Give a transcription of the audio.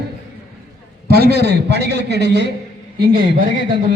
பல்வேறு பணிகளுக்கு இடையே இங்கே வருகை தந்துள்ள.